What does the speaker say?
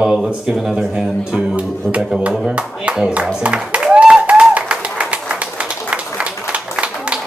Well, let's give another hand to Rebecca Wolever. That was awesome.